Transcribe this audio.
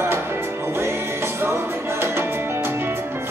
Away each lonely night.